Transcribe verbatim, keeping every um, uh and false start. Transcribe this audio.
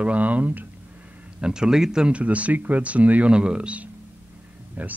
Around and to lead them to the secrets in the universe. As